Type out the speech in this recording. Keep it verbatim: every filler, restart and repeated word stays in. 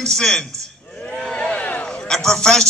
Simpsons. And professional.